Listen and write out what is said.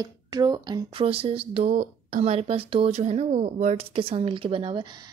Electro and process दो हमारे पास दो जो है ना वो वर्ड्स के साथ मिलके बना हुआ है।